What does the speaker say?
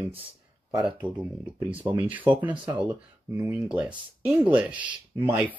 Para todo mundo, principalmente foco nessa aula no inglês. English, my